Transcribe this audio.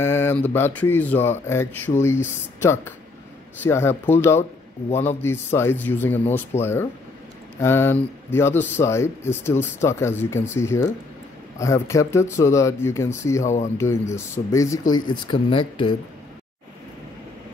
And the batteries are actually stuck. See, I have pulled out one of these sides using a nose plier, and the other side is still stuck, as you can see here. I have kept it so that you can see how I'm doing this. So basically it's connected.